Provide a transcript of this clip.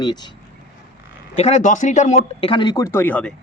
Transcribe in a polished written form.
নিয়েছি। এখানে 10 লিটার মোট এখানে লিকুইড তৈরি হবে।